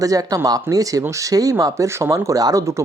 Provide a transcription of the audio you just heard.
যে একটা মাপ নিয়েছি এবং সেই মাপের সমান করে আরও দুটো।